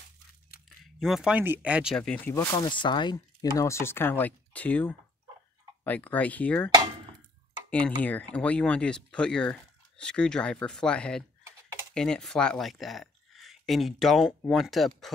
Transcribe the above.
You want to find the edge of it. If you look on the side, you'll notice there's kind of like two, like right here and here. And what you want to do is put your screwdriver flathead in it flat like that. And you don't want to